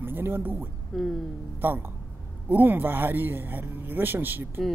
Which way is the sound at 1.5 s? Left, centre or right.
Right.